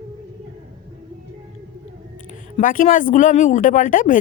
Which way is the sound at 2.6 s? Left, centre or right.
Left.